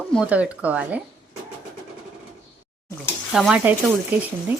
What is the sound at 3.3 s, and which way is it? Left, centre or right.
Speech, centre.